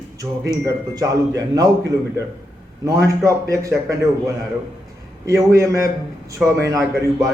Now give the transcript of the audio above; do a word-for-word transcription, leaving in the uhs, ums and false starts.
Jogging કરતો ચાલુ ત્યાં નવ કિલોમીટર નોનસ્ટોપ, એક સેકન્ડે ઊભો ના રહ્યો. એવું એ મેં છ મહિના કર્યું. બાર.